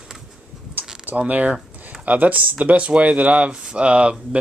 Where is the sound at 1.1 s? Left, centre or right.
Right.